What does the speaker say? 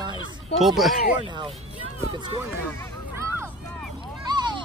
Pull back. Score now. You can score now.